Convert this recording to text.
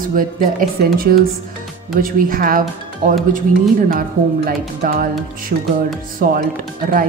With the essentials which we have or which we need in our home, like dal, sugar, salt, rice.